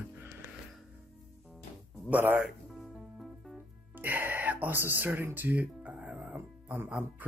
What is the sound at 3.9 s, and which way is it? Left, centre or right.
Speech, right.